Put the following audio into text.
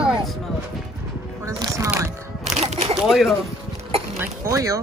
What does it smell like? Oil. Like oil.